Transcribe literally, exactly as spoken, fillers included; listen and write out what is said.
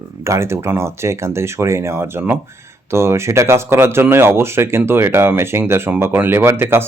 গাড়িতে উঠানো হচ্ছে এখান থেকে সরিয়ে নেওয়ার জন্য। তো সেটা কাজ করার জন্যই অবশ্যই কিন্তু এটা মেশিন দেওয়া সম্ভব, কারণ লেবার দিয়ে কাজ।